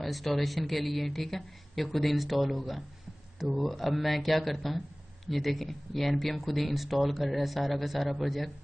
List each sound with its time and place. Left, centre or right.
0.0 s a man's voice: centre